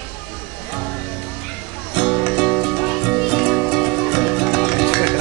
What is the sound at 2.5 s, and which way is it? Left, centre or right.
Music, centre.